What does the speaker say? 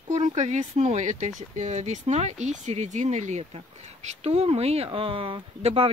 Кормка весной, это весна и середина лета. Что мы добавляем?